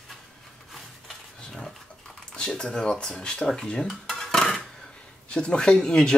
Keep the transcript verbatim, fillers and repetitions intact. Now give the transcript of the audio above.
Zo, zitten er wat strakjes in. Er zitten nog geen ear.